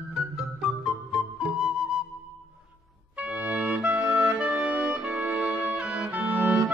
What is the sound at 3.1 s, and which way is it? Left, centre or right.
Music, right.